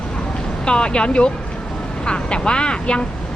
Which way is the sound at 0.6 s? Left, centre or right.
Left.